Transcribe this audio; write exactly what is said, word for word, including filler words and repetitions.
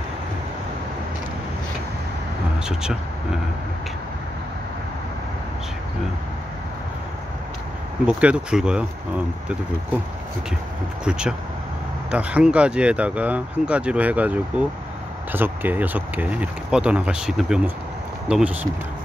아, 좋죠. 예, 이렇게 지금 목대도 굵어요. 어, 목대도 굵고 이렇게 굵죠. 딱 한 가지에다가 한 가지로 해가지고 다섯 개, 여섯 개 이렇게 뻗어나갈 수 있는 묘목 너무 좋습니다.